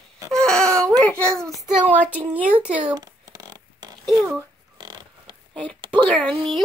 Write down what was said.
Oh, we're just still watching YouTube. Ew. I had booger on me.